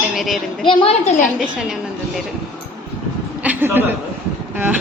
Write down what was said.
ಮೇರೆ. ಏ ಮೋನತಲೆ. ಸಂದೇಶನೇ ಒಂದೊಂದುಲ್ಲೇರು.